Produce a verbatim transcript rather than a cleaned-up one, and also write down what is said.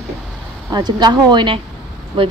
À, trứng cá hồi này.